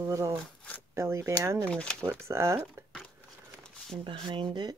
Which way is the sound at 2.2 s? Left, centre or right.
Right.